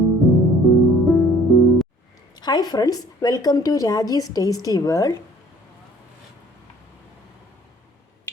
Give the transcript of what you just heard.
Hi friends, welcome to Raji's Tasty World.